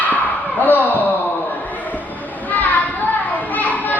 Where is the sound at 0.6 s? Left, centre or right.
Left.